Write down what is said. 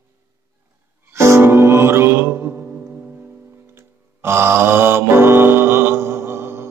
সুর আমার।